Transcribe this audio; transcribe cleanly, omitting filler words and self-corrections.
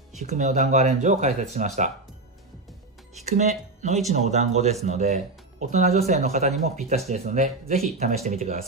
低めお団子アレンジを解説しました。低めの位置のお団子ですので、大人女性の方にもぴったしですので、ぜひ試してみてください。